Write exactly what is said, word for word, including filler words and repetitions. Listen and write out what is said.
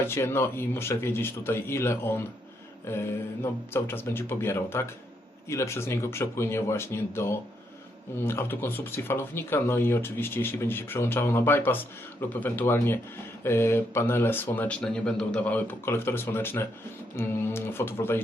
No i muszę wiedzieć tutaj, ile on e, no, cały czas będzie pobierał, tak? Ile przez niego przepłynie właśnie do mm, autokonsumpcji falownika. No i oczywiście, jeśli będzie się przełączało na bypass lub ewentualnie e, panele słoneczne nie będą dawały, kolektory słoneczne mm, fotowoltaiczne.